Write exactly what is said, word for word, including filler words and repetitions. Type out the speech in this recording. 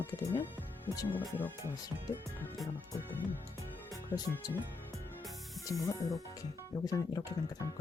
이렇게 되면 이 친구가 이렇게 왔을 때, 아, 얘가 막고 있군요. 그럴 수는 있지만 이 친구가 이렇게 여기서는 이렇게 가니까 작을.